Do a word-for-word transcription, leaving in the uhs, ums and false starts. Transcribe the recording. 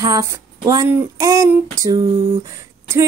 Half, one and two.